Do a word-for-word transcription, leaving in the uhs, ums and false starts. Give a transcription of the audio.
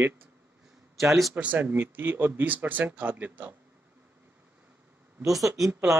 चालीस परसेंट मिट्टी और बीस परसेंट खाद लेता हूँ। दोस्तों, इन प्लांट।